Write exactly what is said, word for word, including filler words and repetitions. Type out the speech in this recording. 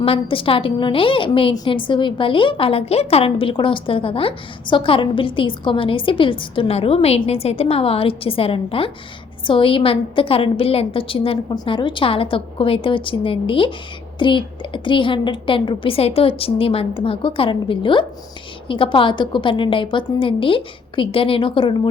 Month స్టార్టింగ్లోనే maintenance ఇవ్వాలి, అలాగే కరెంట్ బిల్ కూడా వస్తుంది కదా. So current bill తీసుకోమనేసి పిలుస్తున్నారు. మెయింటెనెన్స్ అయితే మా వారు ఇచ్చేసారంట. సో ఈ month current bill ఎంత వచ్చింది అనుకుంటున్నారు? చాలా తక్కువ అయితే వచ్చిందండి. Three three hundred ten rupees అయితే వచ్చింది ఈ మంత్ మాకు కరెంట్ బిల్లు. ఇంకా పావుతక్కువ పన్నెండు అయిపోతుందండి. క్విక్గా నేను ఒక రెండు మూడు.